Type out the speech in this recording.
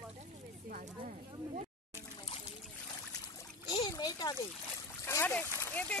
ए नहीं का। अरे ये।